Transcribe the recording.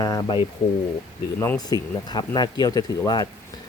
ใบโพหรือน่องสิงนะครับ หน้าเกี้ยวจะถือว่า